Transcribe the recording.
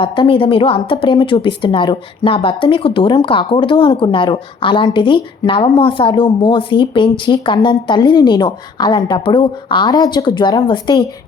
భర్త మీద మీరు అంత ప్రేమ చూపిస్తున్నారు. నా భర్త మీకు దూరం కాకూడదు అనుకున్నారు. అలాంటిది నవమోసాలు మోసి పెంచి కన్నన్ తల్లిని నేను. అలాంటప్పుడు ఆరాధ్యకు జ్వరం వస్తే